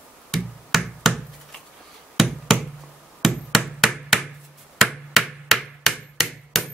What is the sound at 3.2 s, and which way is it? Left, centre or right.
Hammer, centre.